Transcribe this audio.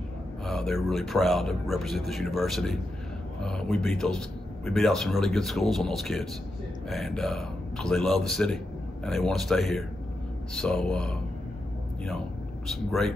They're really proud to represent this university. We beat out some really good schools on those kids, and because they love the city and they want to stay here. So, some great.